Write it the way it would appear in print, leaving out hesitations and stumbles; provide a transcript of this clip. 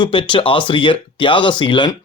பெற்ற ஆசிரியர் தியாகசீலன்.